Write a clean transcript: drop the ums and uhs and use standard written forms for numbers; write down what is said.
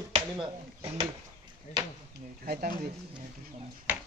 Halima. Tanvir. Hi Tanvir.